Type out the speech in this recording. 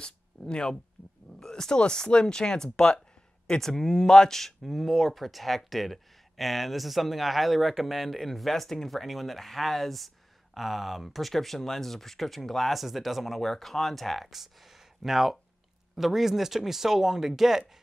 You know, still a slim chance, but it's much more protected. And this is something I highly recommend investing in for anyone that has prescription lenses or prescription glasses that doesn't want to wear contacts. Now, the reason this took me so long to get